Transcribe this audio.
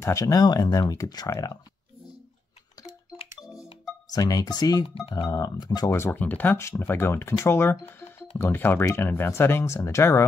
Attach it now, and then we could try it out. So now you can see the controller is working detached, and if I go into controller, go into calibrate and advanced settings, and the gyro.